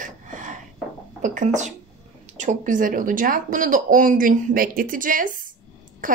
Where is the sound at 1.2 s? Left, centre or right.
Right.